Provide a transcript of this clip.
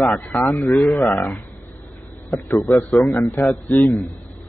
รากฐานหรือว่า วัตถุประสงค์อันแท้จริง